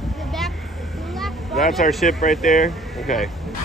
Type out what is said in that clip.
The back, the left. That's our ship right there. Okay.